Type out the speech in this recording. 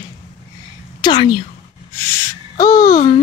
Darn you. Oh,